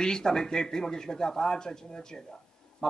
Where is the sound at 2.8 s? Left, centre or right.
Centre.